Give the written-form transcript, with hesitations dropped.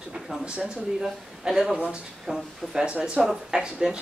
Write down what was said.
To become a center leader. I never wanted to become a professor. It's sort of accidental.